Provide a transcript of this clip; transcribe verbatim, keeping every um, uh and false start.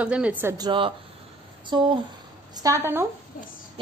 Of them it's a draw. So start, Anu? Yes.